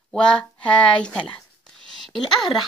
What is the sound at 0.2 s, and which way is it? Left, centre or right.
A woman's voice, centre.